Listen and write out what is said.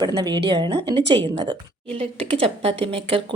പെടുന്ന വീഡിയോ ആണ് ഇന്ന് ചെയ്യുന്നത്. ഇലക്ട്രിക് ചപ്പാത്തി മേക്കർ.